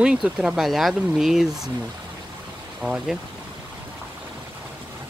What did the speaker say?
Muito trabalhado mesmo. Olha.